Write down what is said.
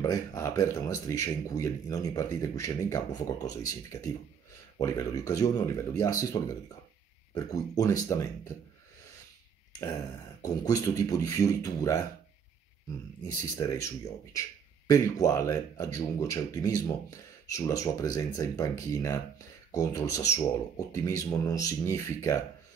Ha aperta una striscia in cui in ogni partita in cui scende in campo fa qualcosa di significativo, o a livello di occasione, o a livello di assist, o a livello di gol. Per cui onestamente con questo tipo di fioritura insisterei su Jovic, per il quale, aggiungo, c'è ottimismo sulla sua presenza in panchina contro il Sassuolo. Ottimismo non significa